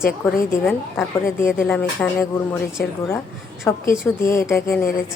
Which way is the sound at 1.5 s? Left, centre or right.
Centre.